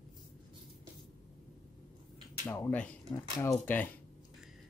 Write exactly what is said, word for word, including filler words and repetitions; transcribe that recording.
Đậu đây nó khá ok.